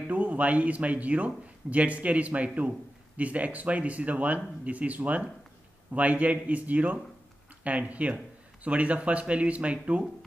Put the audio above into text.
2, y is my 0, z square is my 2. This is the xy, this is the 1, this is 1, yz is 0, and here. So what is the first value is my 2.